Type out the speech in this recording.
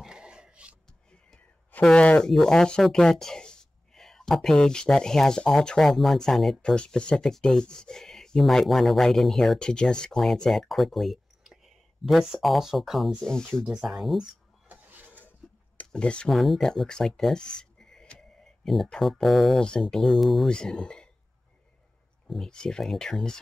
You also get a page that has all 12 months on it for specific dates you might want to write in here to just glance at quickly. This also comes in two designs. This one that looks like this in the purples and blues, and let me see if I can turn this.